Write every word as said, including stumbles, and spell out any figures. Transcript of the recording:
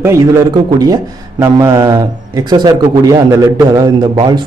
இப்போ இதில் இருக்கக்கூடிய நம்ம எக்ஸஸாக இருக்கக்கூடிய அந்த லெட்டு, அதாவது இந்த பால்ஸ்.